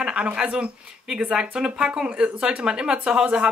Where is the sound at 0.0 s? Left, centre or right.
Right.